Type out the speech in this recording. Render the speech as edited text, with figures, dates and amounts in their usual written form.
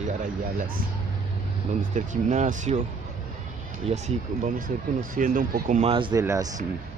Llegar allá donde está el gimnasio, y así vamos a ir conociendo un poco más de las.